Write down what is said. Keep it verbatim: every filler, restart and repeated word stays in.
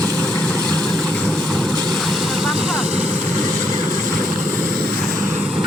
Bumper.